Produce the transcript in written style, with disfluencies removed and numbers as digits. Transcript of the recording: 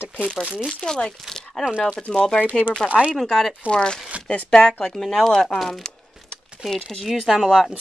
Papers. And these feel like, I don't know if it's mulberry paper, but I even got it for this back like manila page because you use them a lot in